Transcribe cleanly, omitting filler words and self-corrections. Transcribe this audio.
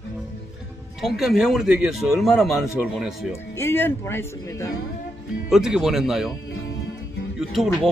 통캠 회원이 되기 위해서 얼마나 많은 세월 보냈어요? 1년 보냈습니다. 어떻게 보냈나요? 유튜브를 보고.